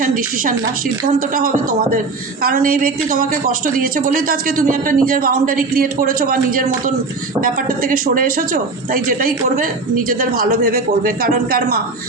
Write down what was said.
Decision না, সিদ্ধান্তটা হবে তোমাদের। কারণ এই ব্যক্তি তোমাকে কষ্ট দিয়েছে বলেই তো আজকে তুমি একটা নিজের বাউন্ডারি ক্রিয়েট করেছো বা নিজের মতন ব্যাপারটা থেকে সরে এসেছো। তাই যেটাই করবে নিজেদের ভালো ভেবে করবে, কারণ কার্মা।